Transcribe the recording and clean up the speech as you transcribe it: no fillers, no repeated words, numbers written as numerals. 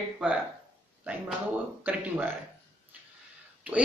Wire line बना दो, वो कनेक्टिंग वायर है। तो।